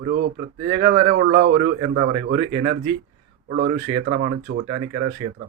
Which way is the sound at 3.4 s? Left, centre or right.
Right.